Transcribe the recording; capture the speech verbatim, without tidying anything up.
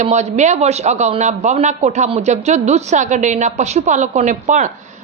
તેમજ બે વર્ષ અગાઉના ભાવના કોઠા મુજબ જો દૂધસાગર ડેરીના પશુપાલકોને પણ.